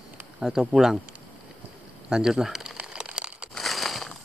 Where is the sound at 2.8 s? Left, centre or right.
Right.